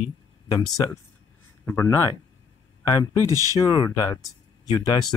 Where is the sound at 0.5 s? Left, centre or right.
Centre.